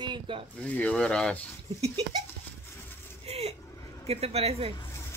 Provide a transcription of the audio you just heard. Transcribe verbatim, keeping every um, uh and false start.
Sí, ya verás. ¿Qué te parece?